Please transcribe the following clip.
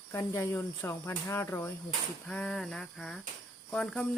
กันยายน 2565 นะคะ ก่อนคำ